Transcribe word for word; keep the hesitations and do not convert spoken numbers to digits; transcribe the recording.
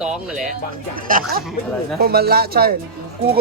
ตองนั่นแหละ เพราะมันละใช่ กู